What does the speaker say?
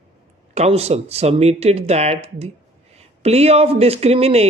Counsel submitted that the plea of discrimination.